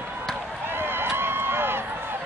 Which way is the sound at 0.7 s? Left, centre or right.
Right.